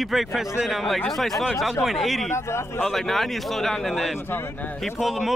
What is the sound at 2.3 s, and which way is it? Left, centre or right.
Speech, left.